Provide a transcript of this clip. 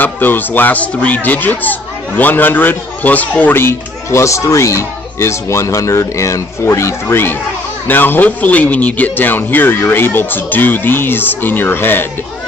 Up those last three digits, 100 plus 40 plus 3 is 143. Now, hopefully when you get down here, you're able to do these in your head.